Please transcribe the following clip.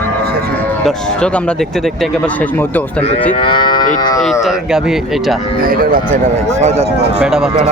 দর্শক, আমরা দেখতে দেখতে একেবারে শেষ মুহূর্তে অবস্থান করছি। এইটার গাভী এটা? হ্যাঁ, এটার বাচ্চা এটা ভাই, 6 দাঁত বয়স। বেটা বাচ্চা।